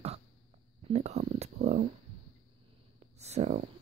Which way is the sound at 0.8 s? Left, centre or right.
Right.